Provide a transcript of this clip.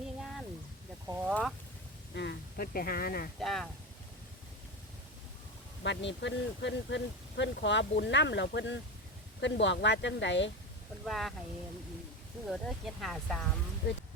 มีงานจะขอ อ่า เพิ่นไปหาน่ะ จ้า บัดนี้เพิ่นขอบุญนำแล้วเพิ่นบอกว่าจังใด เพิ่นว่าให้ซื้อเด้อ753